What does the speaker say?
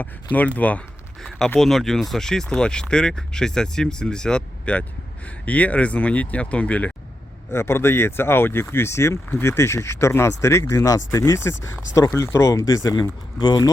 02 або 096 124 67 75. Є різноманітні автомобілі. Продається Audi Q7, 2014 рік, 12 місяць, з 3-літровим дизельним двигуном.